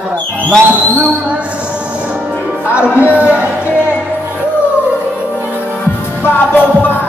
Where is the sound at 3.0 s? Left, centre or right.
Right.